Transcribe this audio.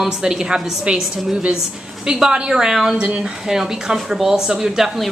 So that he could have the space to move his big body around and, you know, be comfortable. So we would definitely